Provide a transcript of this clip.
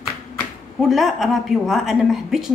ولا رابيوها. أنا ما حبيتش.